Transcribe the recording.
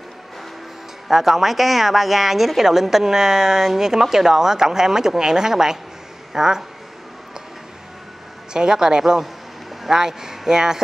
Còn mấy cái ba ga với cái đồ linh tinh như cái móc treo đồ cộng thêm mấy chục ngàn nữa ha các bạn. Đó. Xe rất là đẹp luôn. Rồi.